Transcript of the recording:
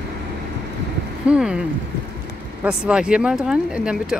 Was war hier mal dran? In der Mitte